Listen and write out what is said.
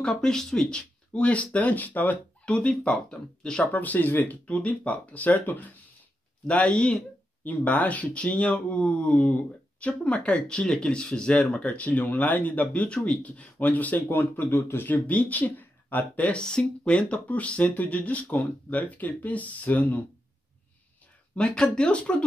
Capricho Sweet. O restante estava tudo em falta. Deixar para vocês verem que tudo em falta, certo? Daí embaixo tinha o tipo uma cartilha que eles fizeram, uma cartilha online da Beauty Week, onde você encontra produtos de 20 até 50% de desconto. Daí eu fiquei pensando, mas cadê os produtos?